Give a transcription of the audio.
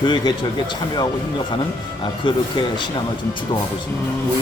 교회 개척에 참여하고 협력하는 그렇게 신앙을 좀 주도하고 있습니다.